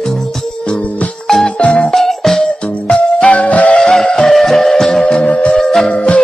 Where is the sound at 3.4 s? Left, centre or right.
Left.